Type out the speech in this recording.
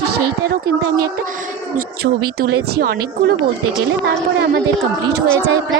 সেইটারও কিন্তু আমি একটা ছবি তুলেছি, অনেকগুলো বলতে গেলে। তারপরে আমাদের কমপ্লিট হয়ে যায় প্রায়।